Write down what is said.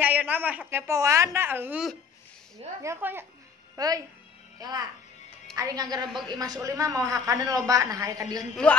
Ayeuna mah sok kepoan da. Nya kok nya. Heuy. Kela. Ari ngagerebeg imah si Uli mah mau hakaneun loba, nah aya ka dieu henteu. Lu.